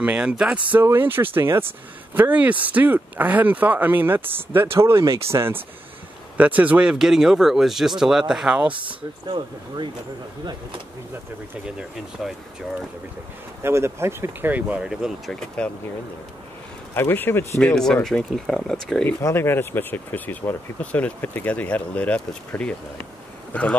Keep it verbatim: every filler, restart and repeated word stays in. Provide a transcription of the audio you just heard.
Man, that's so interesting. That's very astute. I hadn't thought, I mean, that's, that totally makes sense. That's his way of getting over it, was just to let the house. There's still a debris, but there's a, he, like, he left everything in there, inside the jars, everything. Now, when the pipes would carry water, they have a little drinking fountain here and there. I wish it would still Made his own work. drinking fountain. That's great. He probably ran as much electricity as water. People soon as put together, he had it lit up. It was pretty at night. But the